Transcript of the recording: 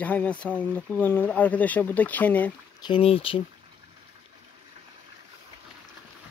Hayvan sağlığında kullanılır. Arkadaşlar bu da kene. Kene için.